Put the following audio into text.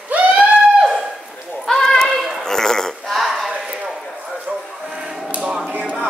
Bye!